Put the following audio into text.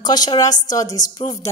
Cultural studies prove.